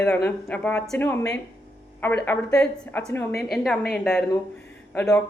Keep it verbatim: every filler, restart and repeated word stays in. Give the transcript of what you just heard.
അപ്പോൾ അച്ഛനും അമ്മയും അവിടെ അവിടുത്തെ അച്ഛനും അമ്മയും എന്റെ അമ്മയും ഉണ്ടായിരുന്നു. ഡോക്ടർ.